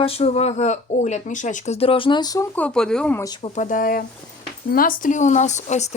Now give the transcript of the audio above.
Ваша увага, огляд мішечка з дорожньою сумкою, подивимось, що попадає. На столі у нас ось